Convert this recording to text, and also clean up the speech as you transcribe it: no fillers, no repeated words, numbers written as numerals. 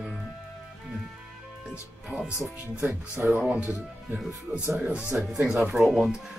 It's part of the Soft Machine thing. So I wanted, you know, as I say, the things I brought want.